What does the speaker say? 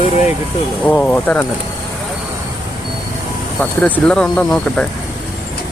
കിട്ടുള്ളൂ. ഓ, തരാം തരാം. 10 രൂപ ചില്ലറ ഉണ്ടോ നോക്കട്ടെ.